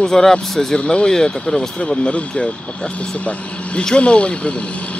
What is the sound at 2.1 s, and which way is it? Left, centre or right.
Speech, left.